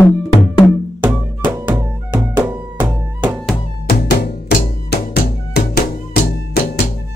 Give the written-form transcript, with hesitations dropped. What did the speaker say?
(no speech)